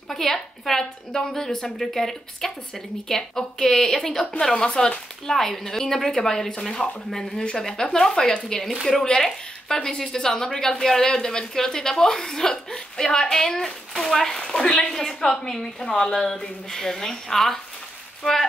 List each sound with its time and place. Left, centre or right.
0.1 s speech: centre
5.3 s speech: centre
14.4 s a woman's voice: centre